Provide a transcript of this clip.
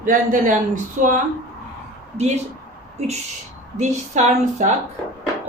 Rendelenmiş soğan, 1-3 diş sarımsak.